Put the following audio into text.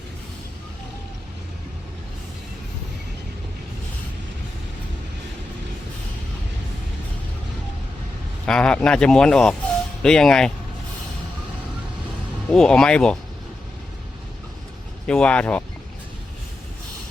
ครับ น่าจะม้วนออกหรือยังไง อู้เอาไหมบ่ จะว่าเถอะ